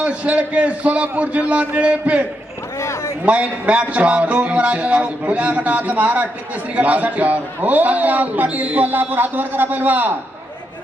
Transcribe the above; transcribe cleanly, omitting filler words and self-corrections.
शेळके, सोलापूर जिल्हा, निळेपेठ. मॅट क्रमांक 2 वर आलेल्या खुल्या गटात महाराष्ट्र केसरी गटासाठी हो. संग्राम पाटील, कोल्हापूर, हातवर करा पैलवान.